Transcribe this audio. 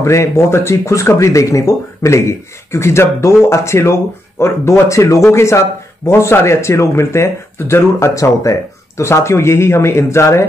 बहुत अच्छी खुशखबरी देखने को मिलेगी, क्योंकि जब दो अच्छे लोग और दो अच्छे लोगों के साथ बहुत सारे अच्छे लोग मिलते हैं तो जरूर अच्छा होता है। तो साथियों, यही हमें इंतजार है।